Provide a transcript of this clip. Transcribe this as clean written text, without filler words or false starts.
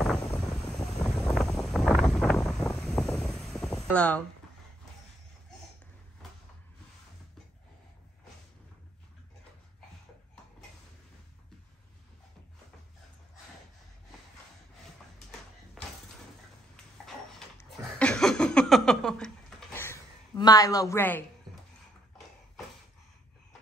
Hello. Milo Ray.